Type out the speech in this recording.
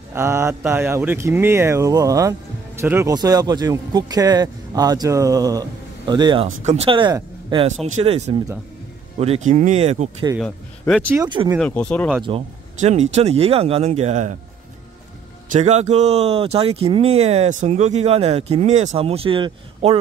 아따, 야, 우리 김미애 의원 저를 고소해갖고 지금 국회, 어디야, 검찰에, 예, 송치되어 있습니다. 우리 김미애 국회의원. 왜 지역 주민을 고소를 하죠? 지금 저는 이해가 안 가는 게, 제가 그 자기 김미애 선거 기간에 김미애 사무실